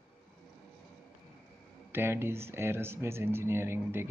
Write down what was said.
Ted his aerospace engineering degree.